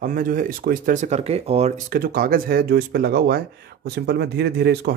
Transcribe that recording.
अब मैं जो है इसको इस तरह से करके और इसका जो कागज़ है जो इस पर लगा हुआ है वो सिंपल मैं धीरे धीरे इसको।